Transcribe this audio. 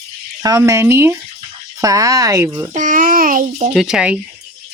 How many? Five. Five. Chuchay.